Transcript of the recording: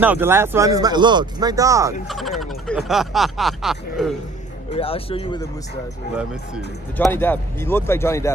No, the last one is my, look, it's my dog. It's terrible. Wait, I'll show you with a mustache. Wait. Let me see. The Johnny Depp. He looked like Johnny Depp.